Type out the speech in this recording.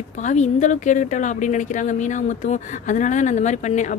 பாவி இந்த அளவுக்கு கேடுகிட்டாளா அப்படின்னு நினைக்கிறாங்க மீனா முத்துவும். அதனால தான் நான் அந்த மாதிரி பண்ணேன்.